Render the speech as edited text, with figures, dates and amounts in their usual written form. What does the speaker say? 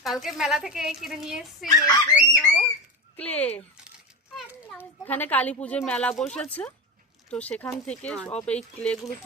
কালকে মেলা থেকে এই কিনে নিয়ে এসেছি মেয়ের জন্য। ক্লে। এখানে কালী পুজোর মেলা বসেছে, তো সেখান থেকে সব এই ক্লেগুলো।